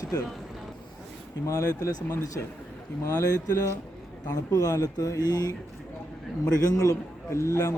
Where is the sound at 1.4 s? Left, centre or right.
Left.